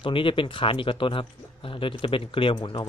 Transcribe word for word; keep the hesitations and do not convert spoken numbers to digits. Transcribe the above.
ตรงนี้จะเป็นขาหนีบกับโต๊ะครับเดี๋ยวจะเป็นเกลียวหมุนออก